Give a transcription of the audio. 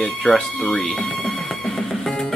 Address 3.